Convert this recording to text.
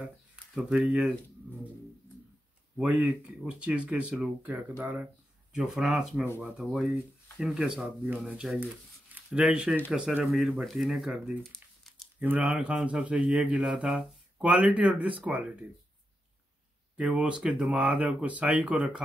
तो फिर ये वही उस चीज़ के सलूक के हकदार है जो फ्रांस में हुआ था, वही इनके साथ भी होना चाहिए। रही शही कसर अमीर भट्टी ने कर दी। इमरान खान साहब से ये गिला था क्वालिटी और डिसक्वालिटी कि वो उसके दमाद है, को साई को रखा।